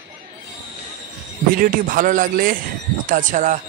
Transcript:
ভিডিওটি ভালো লাগলে তাছাড়া।